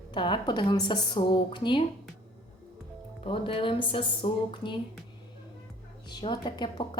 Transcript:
Так, подивимося сукні. Подивимося сукні. Що таке показати?